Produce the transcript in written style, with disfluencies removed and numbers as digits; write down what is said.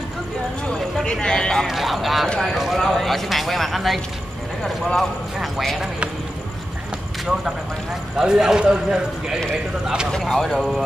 Rồi xếp hàng quay mặt anh đi. Đứng ra được bao lâu? Cái thằng què đó thì vô tập đàng hoàng đây. Tao đi đâu tao ghệ ghệ cho tao tập. Trong hội đồ.